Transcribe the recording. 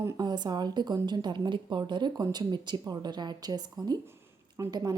Salt, కొంచెం turmeric powder, కొంచెం మిర్చి పౌడర్ యాడ్ చేసుకొని, అంటే మన.